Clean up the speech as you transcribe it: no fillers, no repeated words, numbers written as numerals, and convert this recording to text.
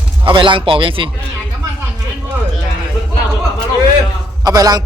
เอาไปล้างปอกยังสิ เอาไปล้าง